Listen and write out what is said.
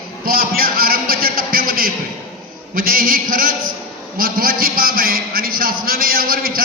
तो आपल्या आरंभाच्या टप्प्यामध्ये येतोय. म्हणजे ही खरंच महत्वाची बाब आहे आणि शासनाने यावर विचार.